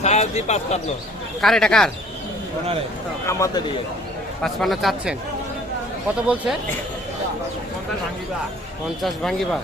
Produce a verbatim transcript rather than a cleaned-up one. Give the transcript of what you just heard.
কার এটা কার? আমাদের। পাঁচপান্ন চাচ্ছেন, কত বলছে? পঞ্চাশ ভাঙ্গিবা।